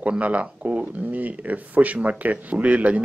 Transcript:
Kɔnɔna la, ko ni fosi ma kɛ, olu ye laɲini.